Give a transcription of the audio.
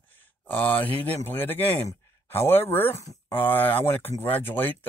He didn't play the game. However, I want to congratulate